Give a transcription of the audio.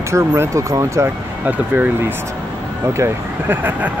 Term rental contact at the very least. Okay.